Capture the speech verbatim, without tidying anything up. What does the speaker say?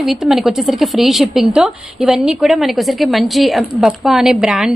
With మనకి వచ్చేసరికి free shipping తో. ఇవన్నీ కూడా మనకి వచ్చేసరికి మంచి ఆ, బప్ప అనే బ్రాండ్.